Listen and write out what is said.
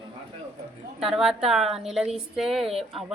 తర్వాత నిలదీస్తే.